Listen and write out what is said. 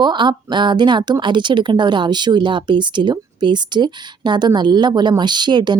അപ്പോൾ അതിനകത്തും അരിച്ചെടുക്കേണ്ട ഒരു ആവശ്യമില്ല. ആ പേസ്റ്റിനകത്ത് നല്ലപോലെ മഷിയായിട്ട്.